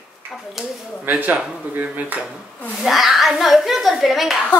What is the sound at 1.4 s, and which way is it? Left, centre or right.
Dishes, centre.